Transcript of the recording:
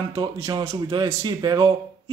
Diciamo subito, eh sì, però.